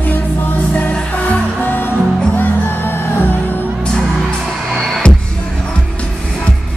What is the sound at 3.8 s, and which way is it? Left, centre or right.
Music, centre.